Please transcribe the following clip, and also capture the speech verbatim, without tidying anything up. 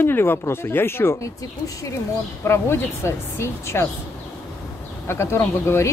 Поняли вопросы? Я еще... Текущий ремонт проводится сейчас, о котором вы говорите.